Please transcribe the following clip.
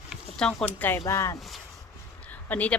กับช่องคนไกลบ้าน วันนี้จะ